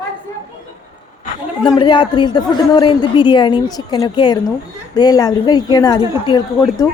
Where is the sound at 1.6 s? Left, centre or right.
Centre.